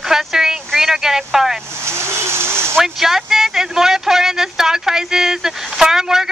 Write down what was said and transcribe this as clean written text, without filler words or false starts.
Sequestering green organic farms. When justice is more important than stock prices, farm workers.